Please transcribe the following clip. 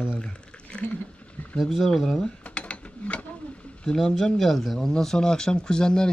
Ne güzel olur ama. Dün amcam geldi. Ondan sonra akşam kuzenler.